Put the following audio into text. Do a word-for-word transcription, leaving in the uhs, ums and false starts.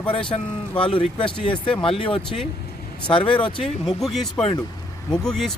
Corporation వాళ్ళు request చేస్తే మళ్ళీ వచ్చి సర్వేర్ వచ్చి ముగ్గు గీసిపోయిండు. ముగ్గు గీసి.